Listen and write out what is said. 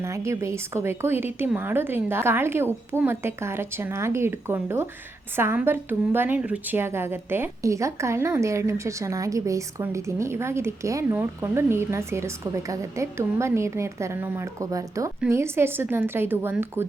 ಚೆನ್ನಾಗಿ ಬೇಯಿಸ್ಕೋಬೇಕು. ಈ ರೀತಿ ಮಾಡೋದ್ರಿಂದ ಕಾಳಿಗೆ ಉಪ್ಪು ಮತ್ತು ಖಾರ ಚೆನ್ನಾಗಿ ಹಿಡ್ಕೊಂಡು ಸಾಂಬಾರು ತುಂಬಾ ರುಚಿಯಾಗತ್ತೆ. ಈಗ ಕಾಳನ್ನ ಒಂದು 2 ನಿಮಿಷ ಚೆನ್ನಾಗಿ ಬೇಯಿಸ್ಕೊಂಡಿದ್ದೀನಿ. ಇವಾಗ ಇದಕ್ಕೆ ನೋಡಿಕೊಂಡು ನೀರನ್ನ ಸೇರಿಸ್ಕೋಬೇಕಾಗತ್ತೆ. ತುಂಬ ನೀರು ನೀರು ಥರನೂ ಮಾಡ್ಕೋಬಾರ್ದು. ನೀರು ಸೇರಿಸಿದ ನಂತರ ಇದು ಒಂದು ಕುದಿ.